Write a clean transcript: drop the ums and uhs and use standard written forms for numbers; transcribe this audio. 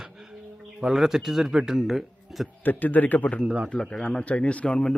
വളരെ തെറ്റിദ്ധരിക്കപ്പെട്ടിട്ടുണ്ട് നാട്ടിലൊക്കെ. കാരണം ചൈനീസ് ഗവൺമെൻറ്.